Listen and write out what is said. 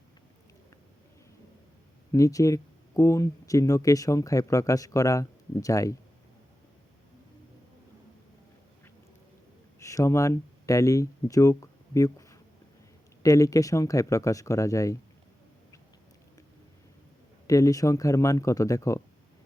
নিচের কোন চিহ্নকে সংখ্যায় প্রকাশ করা যায়? সমান, ট্যালি, যোগ, বিয়োগ। ট্যালিকে সংখ্যায় প্রকাশ করা যায়। ট্যালি সংখ্যার মান কত দেখো।